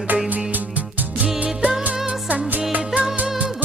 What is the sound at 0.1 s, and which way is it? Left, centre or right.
Music, right.